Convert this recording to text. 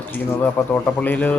ഇരിക്കുന്നത്. അപ്പോൾ തോട്ടപ്പള്ളിയിൽ.